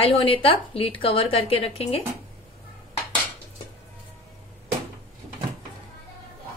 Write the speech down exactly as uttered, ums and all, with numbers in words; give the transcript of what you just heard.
Boil होने तक lead cover करके रखेंगे।